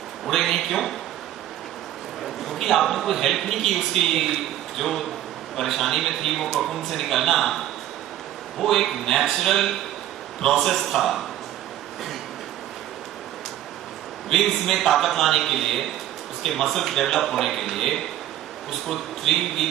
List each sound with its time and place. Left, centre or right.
0.3 s a man's voice: centre
2.4 s a man's voice: centre
14.3 s a man's voice: centre